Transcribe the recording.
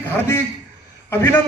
हार्दिक अभिनंदन.